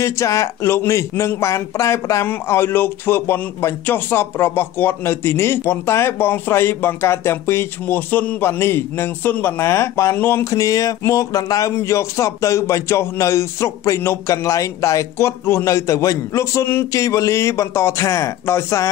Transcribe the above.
ចាកលោកនេះ និងបានផ្ដែផ្ដាំឲ្យលោកធ្វើបុណ្យបញ្ចុះសពរបស់គាត់នៅទីនេះ ប៉ុន្តែបងស្រីបង្កើតទាំងពីរឈ្មោះសុនវ៉ានីនិងសុនវណ្ណាបាននាំគ្នាមកដណ្ដើមយកសពទៅបញ្ចុះនៅស្រុកព្រៃនប់កន្លែងដែលគាត់រស់នៅទៅវិញ។ លោកសុនជីវលីបន្តថា ដោយសា